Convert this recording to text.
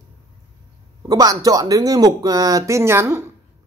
Các bạn chọn đến cái mục tin nhắn.